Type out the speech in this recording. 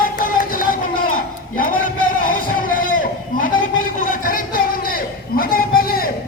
జిల్లాకు ఉండాలా? ఎవరి పేరు అవసరం లేదు. మదనపల్లికి ఒక చరిత్ర ఉంది. మదనపల్లి.